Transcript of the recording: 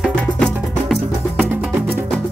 (no speech)